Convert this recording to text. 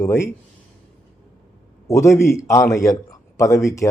உதவி ஆணையர் பதவிக்கு.